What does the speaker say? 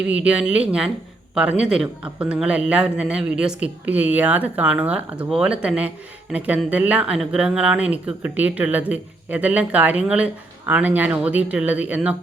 ഈ വീഡിയോയിൽ ഞാൻ പറഞ്ഞു തരും. അപ്പോൾ നിങ്ങളെല്ലാവരും തന്നെ വീഡിയോ സ്കിപ്പ് ചെയ്യാതെ കാണുക. അതുപോലെ തന്നെ എനിക്ക് എന്തെല്ലാം അനുഗ്രഹങ്ങളാണ് എനിക്ക് കിട്ടിയിട്ടുള്ളത്, ഏതെല്ലാം കാര്യങ്ങൾ ആണ് ഞാൻ ഓതിയിട്ടുള്ളത് എന്നൊക്കെ.